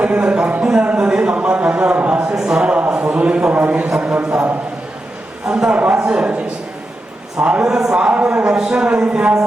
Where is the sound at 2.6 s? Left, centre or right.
Right.